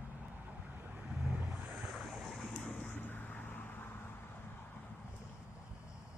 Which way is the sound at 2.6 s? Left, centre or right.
Left.